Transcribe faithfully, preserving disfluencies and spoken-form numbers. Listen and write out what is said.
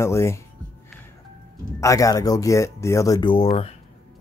I gotta go get the other door.